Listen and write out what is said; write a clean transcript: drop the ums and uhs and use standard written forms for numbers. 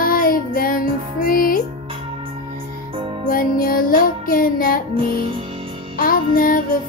Them free. When you're looking at me, I've never.